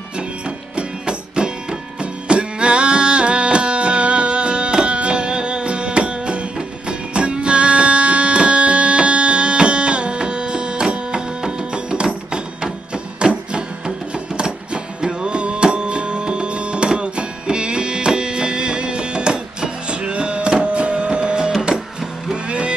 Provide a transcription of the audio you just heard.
Tonight, tonight, your ears should.